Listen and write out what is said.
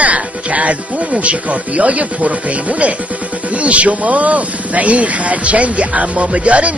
که از اون موشکافی‌های پرپیمونه. این شما و این خرچنگ عمامه‌دار.